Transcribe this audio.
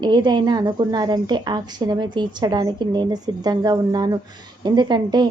ఏదైనా అనుకున్నారంటే ఆ క్షణమే తీర్చడానికి నేను సిద్ధంగా ఉన్నాను. ఎందుకంటే.